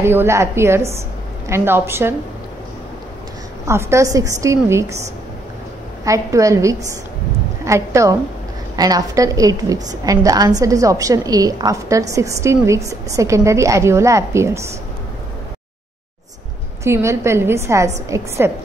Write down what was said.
Areola appears, and the option after 16 weeks, at 12 weeks, at term and after 8 weeks, and the answer is option A, after 16 weeks secondary areola appears. Female pelvis has except.